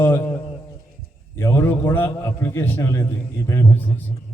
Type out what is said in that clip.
ఎవరు కూడా అప్లికేషన్ ఇవ్వలేదు ఈ బెనిఫిషరీస్.